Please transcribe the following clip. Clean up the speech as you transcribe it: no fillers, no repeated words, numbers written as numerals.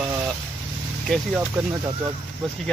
कैसी आप करना चाहते हो, आप बस की क्या?